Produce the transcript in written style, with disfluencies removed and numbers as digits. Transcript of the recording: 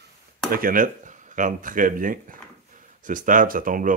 La canette rentre très bien. C'est stable, ça tombe là.